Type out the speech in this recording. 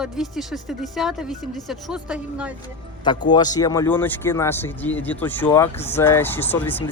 260, 86 гімназія. Також є малюночки наших діточок з 680.